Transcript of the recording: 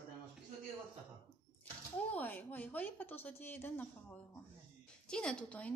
Να μας πεις ότι εγώ θα φάω. Όχι, όχι, εγώ είπα τους ότι δεν να φάω εγώ. Τι είναι τούτο, είναι;